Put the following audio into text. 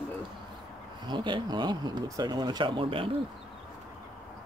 Okay, well, it looks like I'm going to chop more bamboo.